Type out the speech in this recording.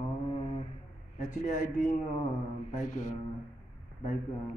Actually, I doing bike.